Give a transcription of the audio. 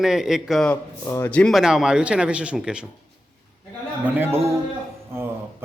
એક જીમ બનાવવામાં આવ્યું છે, એના વિશે શું કહેશો? મને બહુ.